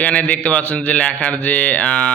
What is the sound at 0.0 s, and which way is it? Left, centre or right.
A man's voice, left.